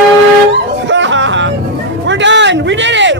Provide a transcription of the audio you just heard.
We're done! We did it!